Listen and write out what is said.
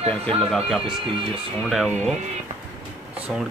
Kit लगा के आप इसकी जो साउंड है वो साउंड।